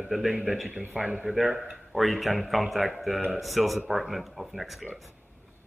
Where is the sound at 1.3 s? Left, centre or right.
Centre.